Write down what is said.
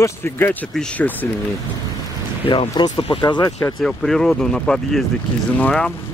Дождь фигачит еще сильнее. Я вам просто показать хотел природу на подъезде к Кезенойам.